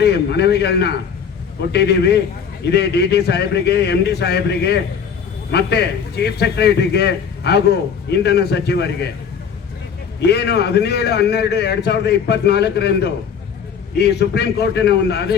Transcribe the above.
ಮನವಿಗಳನ್ನ ಕೊಟ್ಟಿದ್ದೀವಿ. ಇದೇ DT ಸಾಹೇಬರಿಗೆ, MD ಸಾಹೇಬರಿಗೆ, ಮತ್ತೆ ಚೀಫ್ ಸೆಕ್ರೆಟರಿಗೆ ಹಾಗೂ ಇಂಧನ ಸಚಿವರಿಗೆ. ಏನು 17/12/2024ರಂದು ಈ ಸುಪ್ರೀಂ ಕೋರ್ಟಿನ ಒಂದು ಆದೇಶ.